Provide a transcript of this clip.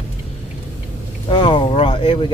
Oh, right, here we go.